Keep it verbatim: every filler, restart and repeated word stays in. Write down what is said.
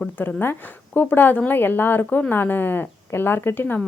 கொடுத்துருந்தேன். கூப்பிடாதவங்கள எல்லாருக்கும் நான் எல்லார்கிட்டையும் நான்.